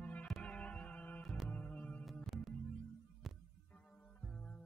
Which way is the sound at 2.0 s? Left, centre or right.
Centre.